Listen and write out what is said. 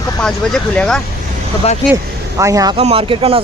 5 बजे खुलेगा। तो बाकी यहाँ का मार्केट का।